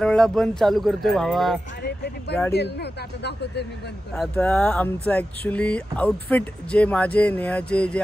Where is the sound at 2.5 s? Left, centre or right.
Left.